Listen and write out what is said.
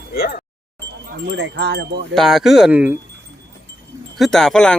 มื้อใดค่าแล้วบ่ ตาคืออัน คือตาฝรั่ง